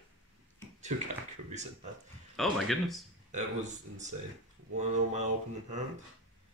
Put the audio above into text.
Two Katakuris in hand. Oh my goodness. That was insane. 1 on my opening hand.